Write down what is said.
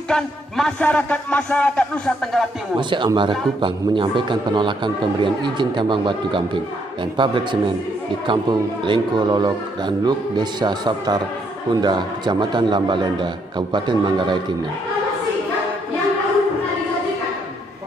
Masyarakat-masyarakat Nusa Tenggara Timur. Massa Ambara Kupang menyampaikan penolakan pemberian izin tambang batu gamping dan pabrik semen di Kampung Lengko Lolok dan Luk, Desa Saptar Hunda, Kecamatan Lamba Leda, Kabupaten Manggarai Timur. Yang baru pernah digajikan.